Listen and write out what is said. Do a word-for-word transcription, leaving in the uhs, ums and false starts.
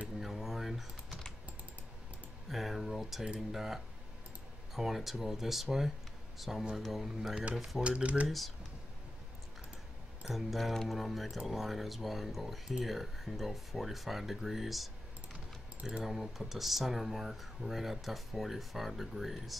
Making a line and rotating that. I want it to go this way, so I'm gonna go negative forty degrees, and then I'm gonna make a line as well and go here and go forty-five degrees, because I'm gonna put the center mark right at that forty-five degrees.